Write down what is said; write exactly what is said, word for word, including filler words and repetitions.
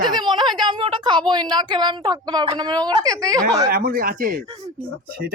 যদি মনে হয় যে আমি ওটা খাবোই না, খেলে আমি থাকতে পারবো না, মানে ওটা খেতেই হবে। হ্যাঁ, এমন আছে সেটা।